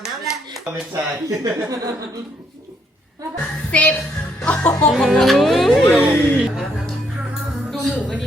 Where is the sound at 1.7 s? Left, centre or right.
Right.